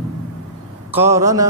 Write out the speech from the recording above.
قارن.